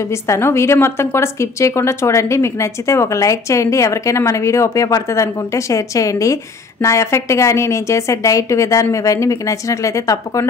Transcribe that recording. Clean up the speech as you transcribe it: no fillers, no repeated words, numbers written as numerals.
చూపిస్తాను. వీడియో మొత్తం కూడా స్కిప్ చేయకుండా చూడండి. మీకు నచ్చితే ఒక లైక్ చేయండి. ఎవరికైనా మన వీడియో ఉపయోగపడుతుంది అనుకుంటే షేర్ చేయండి. నా ఎఫెక్ట్ కానీ నేను చేసే డైట్ విధానం ఇవన్నీ మీకు నచ్చినట్లయితే తప్పకుండా.